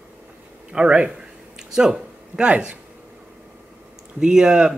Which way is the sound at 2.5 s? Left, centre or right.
Right.